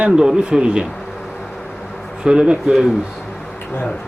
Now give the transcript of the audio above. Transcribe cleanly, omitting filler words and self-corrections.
En doğruyu söyleyeceğim. Söylemek görevimiz. Evet.